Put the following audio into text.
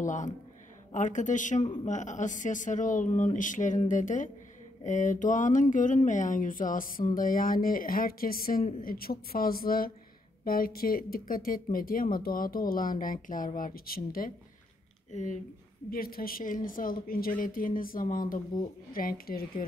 Olan. Arkadaşım Asya Sarıoğlu'nun işlerinde de doğanın görünmeyen yüzü aslında. Yani herkesin çok fazla belki dikkat etmediği ama doğada olan renkler var içinde. Bir taşı elinize alıp incelediğiniz zaman da bu renkleri